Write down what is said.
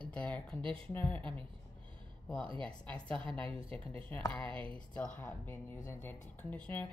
Their conditioner, I mean, well, yes, I still have not used their conditioner. I still have been using their deep conditioner.